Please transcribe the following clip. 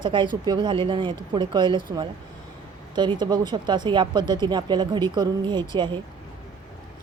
काहीच उपयोग झालेला नाही आहे, तो पुढे कळेलच तुम्हाला. तर इथं बघू शकता, असं या पद्धतीने आपल्याला घडी करून घ्यायची आहे.